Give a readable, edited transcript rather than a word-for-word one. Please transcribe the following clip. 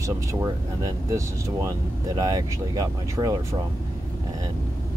Some sort, and then this is the one that I actually got my trailer from, and